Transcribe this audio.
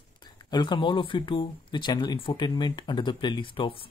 I welcome all of you to the channel Infotainment under the playlist of